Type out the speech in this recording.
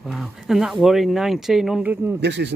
Wow. And that were in 1900 and... This is